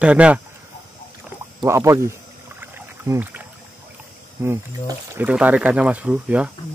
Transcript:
Dana. Wah, apa iki? Itu tarikannya Mas Bro ya.